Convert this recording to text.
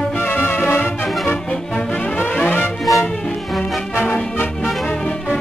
(no speech)